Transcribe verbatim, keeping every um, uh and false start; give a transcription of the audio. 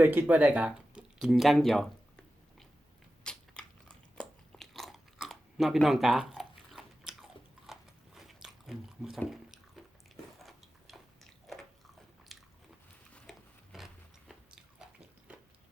คิดว่าได้กะกินอย่างเดียว เนาะพี่น้องจ๋า อืมครับ